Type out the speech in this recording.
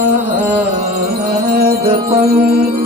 पाद.